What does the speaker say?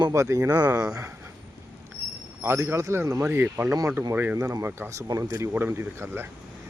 பார்த்தீங்கன்னா ஆதி காலத்தில் இந்த மாதிரி பண்டமாற்று முறை இருந்தால் நம்ம காசு பணம் தேடி ஓட வேண்டியது இருக்காதுல்ல.